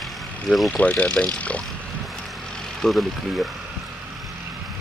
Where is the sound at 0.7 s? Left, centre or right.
Centre.